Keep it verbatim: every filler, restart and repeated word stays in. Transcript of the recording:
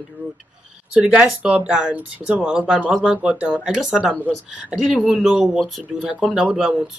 The road. So the guy stopped and himself and my husband. My husband got down. I just sat down because I didn't even know what to do. If I come down, what do I want to